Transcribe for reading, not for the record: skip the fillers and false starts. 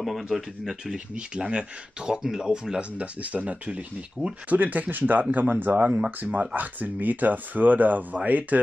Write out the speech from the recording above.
Aber man sollte die natürlich nicht lange trocken laufen lassen, das ist dann natürlich nicht gut. Zu den technischen Daten kann man sagen, maximal 18 Meter Förderweite.